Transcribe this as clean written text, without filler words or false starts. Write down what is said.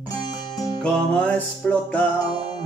Como explotado.